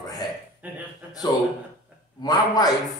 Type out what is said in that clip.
A hat. So my wife.